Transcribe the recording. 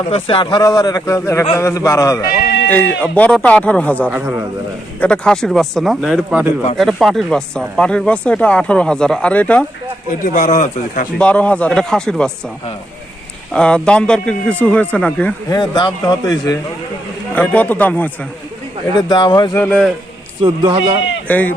আছে 18,000, এটা দাম আছে 12,000। এই বড়টা 18,000। 18,000, হ্যাঁ। এটা খাসির বাচ্চা না? না, এটা পাটির বাচ্চা। এটা পাটির বাচ্চা, পাটির বাচ্চা, এটা 18,000। আর এটা? এটা 12,000 খাসি। 12,000, এটা খাসির বাচ্চা। দাম দর কি কিছু হয়েছে নাকি? হ্যাঁ, দাম তো হতেইছে। কত দাম হয়েছে? এটার দাম হয়েছে হলে 14,000। এই।